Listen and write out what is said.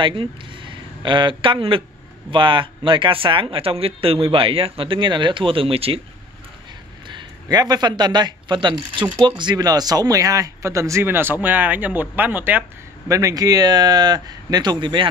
Đánh căng nực và lời ca sáng ở trong cái từ 17 nhé. Còn tất nhiên là sẽ thua từ 19. Ghép với phân tần đây, phân tần Trung Quốc JBL 612, phân tần JBL 612 đánh cho một bát một tép. Bên mình khi lên thùng thì mới.